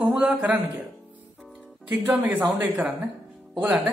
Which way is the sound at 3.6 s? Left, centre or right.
Right.